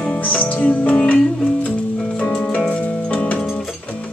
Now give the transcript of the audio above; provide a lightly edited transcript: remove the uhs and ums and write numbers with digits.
Next to you.